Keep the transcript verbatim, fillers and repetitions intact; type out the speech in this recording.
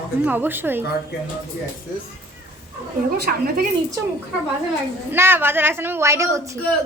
হুম, অবশ্যই। Card can not be access. এরকম সামনে থেকে নিচ্ছ, মুখটা বাজে লাগবে। না, বাজে লাগছে না, আমি ওয়াইডে করছি।